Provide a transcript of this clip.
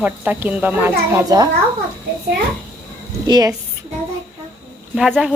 ভর্তা কিংবা মাছ ভাজা। ইয়েস, ভাজা।